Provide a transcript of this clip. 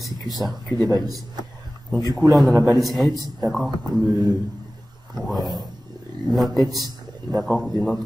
C'est que ça, que des balises. Donc du coup là on a la balise head, d'accord, pour l'entête, d'accord, de notre.